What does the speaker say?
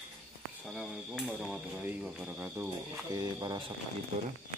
Assalamualaikum warahmatullahi wabarakatuh. Oke para subscriber,